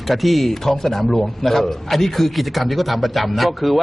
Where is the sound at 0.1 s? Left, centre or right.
Centre.